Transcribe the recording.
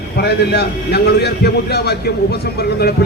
പറയുന്നില്ല. ഞങ്ങൾ ഉയർത്തിയ മുദ്രാവാക്യം ഉപസംവരണം നടപ്പിലാക്കുക.